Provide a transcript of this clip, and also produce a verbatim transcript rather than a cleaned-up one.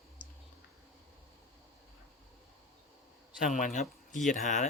ช่างมันครับขี้เกียจหาแล้ว